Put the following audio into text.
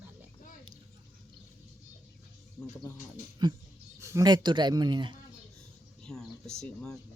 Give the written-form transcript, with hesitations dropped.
มันก็มาฮอดนี่ มึงได้ตัวใดมื้อนี้นะ หาไปซื้อมา